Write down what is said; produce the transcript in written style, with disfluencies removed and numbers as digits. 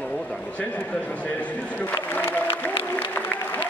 先生いたしまして。